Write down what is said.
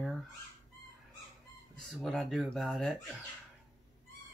This is what I do about it.